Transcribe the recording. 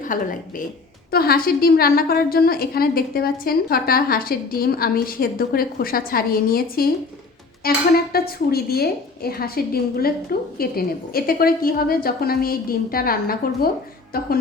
ভালো লাগবে। তো হাঁসের ডিম রান্না করার জন্য এখানে দেখতে পাচ্ছেন 6টা হাঁসের ডিম আমি সেদ্ধ করে খোসা ছাড়িয়ে নিয়েছি। এখন একটা ছুরি দিয়ে এই হাঁসের ডিমগুলো একটু কেটে নেব। এতে করে কি হবে, যখন আমি এই ডিমটা রান্না করব তখন